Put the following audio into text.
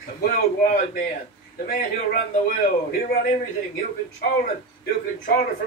The worldwide man. The man who'll run the world. He'll run everything. He'll control it. He'll control it from